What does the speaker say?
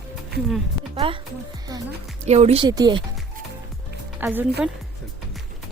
पा, एवढी शेती आहे अजून पण.